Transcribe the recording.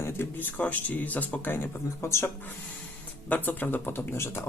tej bliskości, zaspokajanie pewnych potrzeb, bardzo prawdopodobne, że ta